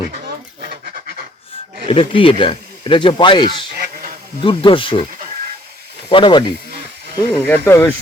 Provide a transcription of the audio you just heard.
এটা কি? এটা এটা হচ্ছে পায়েস, দুর্ধর্ষ ফাটাফাটি। এত।